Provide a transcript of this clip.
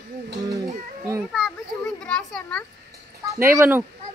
नहीं बनू।